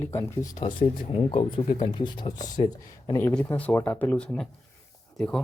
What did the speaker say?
Confuse થશે જ, હું કહું છું કે કન્ફ્યુઝ થશે જ. અને એવી રીતના શોર્ટ આપેલું છે ને, દેખો.